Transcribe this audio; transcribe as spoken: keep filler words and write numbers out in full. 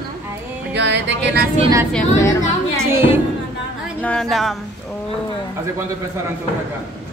Yo desde que nací, nací enferma. Sí. No andábamos. Oh. ¿Hace cuánto empezaron todos acá?